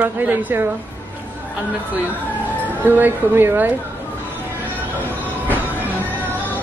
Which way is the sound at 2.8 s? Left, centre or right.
Right.